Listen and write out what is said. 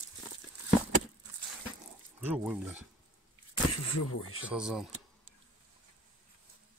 Живой, блядь. Живой еще. Сазан.